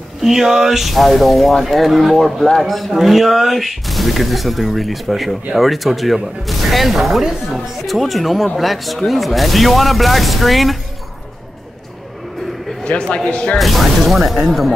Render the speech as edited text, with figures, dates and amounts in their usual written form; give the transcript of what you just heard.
Yes. I don't want any more black screens. Yes. We could do something really special. I already told you about it. Andrew, what is this? I told you no more black screens, man. Do you want a black screen? Just like his shirt. I just want to end them